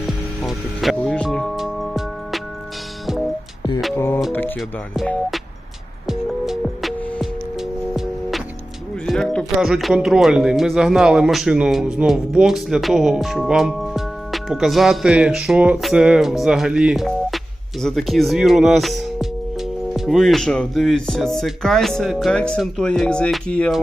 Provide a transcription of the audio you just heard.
Отаке ближнє. І отаке дальнє. Друзі, як то кажуть, контрольний. Ми загнали машину знов в бокс для того, щоб вам показати, що це взагалі за такий звір у нас вийшов. Дивіться, це Кайсен, той, за який я